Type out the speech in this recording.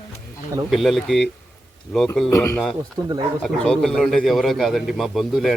పిల్లలకి లోకల్లో ఉన్న, అక్కడ లోకల్లో ఉండేది ఎవరో కాదండి, మా బంధువులే.